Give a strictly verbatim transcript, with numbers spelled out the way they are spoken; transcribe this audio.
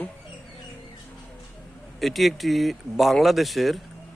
এটি একটি বাংলাদেশের।